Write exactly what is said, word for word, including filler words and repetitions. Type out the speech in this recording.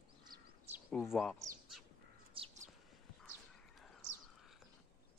Wow.